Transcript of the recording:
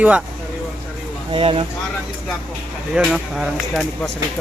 Sariwang sariwa. Ayan oh. Parang isda ko. Ayun oh, parang isda ni Boss Rico.